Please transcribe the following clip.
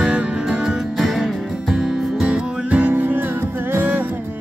दिल के फूल खिलते हैं।